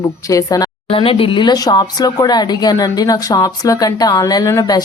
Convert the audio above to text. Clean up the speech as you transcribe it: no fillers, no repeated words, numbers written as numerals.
Book చేశాను. అలానే ఢిల్లీలో షాప్స్ లో కూడా అడిగానండి. నాకు షాప్స్ లో కంటే ఆన్లైన్ లోనే బెస్ట్.